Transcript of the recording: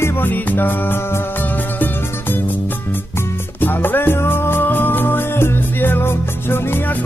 Bonita. A lo lejos el cielo se unía.